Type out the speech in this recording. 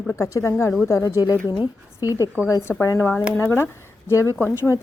ఇప్పుడు ఖచ్చితంగా అడుగుతారు జిలేబీని. స్వీట్ ఎక్కువగా ఇష్టపడని వాళ్ళైనా కూడా జిలేబీ కొంచెం.